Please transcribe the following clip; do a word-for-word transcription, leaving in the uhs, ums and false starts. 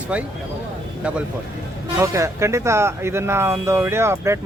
Five double four. Okay, ಖಂಡಿತ ಇದನ್ನ ಒಂದು ವಿಡಿಯೋ ಅಪ್ಡೇಟ್.